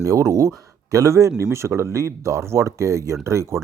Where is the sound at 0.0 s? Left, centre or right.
Right.